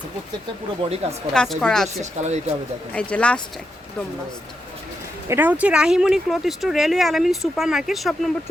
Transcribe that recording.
প্রত্যেকটা পুরো বডি কাজ করা। কাজ করা আছে। শেষ কালার এটা হবে দেখেন। এই যে লাস্ট, একদম লাস্ট। এটা হচ্ছে Rahimoni cloth store, railway Alamin super market, shop number.